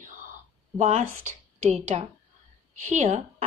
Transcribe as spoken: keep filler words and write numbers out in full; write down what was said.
Vast data. Here,